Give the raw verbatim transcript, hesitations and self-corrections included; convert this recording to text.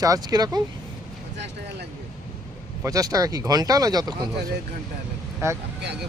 Charge কীরকম? পঞ্চাশ টাকা লাগবে। পঞ্চাশ টাকা কি ঘন্টা না যতক্ষণ হচ্ছে? এক ঘন্টা। এক। আগে।